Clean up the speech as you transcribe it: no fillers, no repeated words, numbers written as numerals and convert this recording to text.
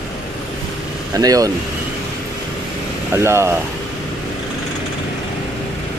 Ano yon? Ala.